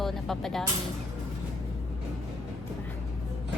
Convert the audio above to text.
Napapadami. Diba?